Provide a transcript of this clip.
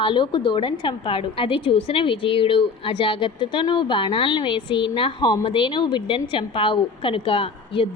తాలూకు దూడను చంపాడు. అది చూసిన విజయుడు, అజాగ్రత్తతో నువ్వు బాణాలను వేసి నా హోమధేనువు బిడ్డను చంపావు కనుక.